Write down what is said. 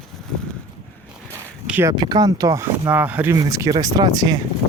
Kia Picanto на Рівненській реєстрації.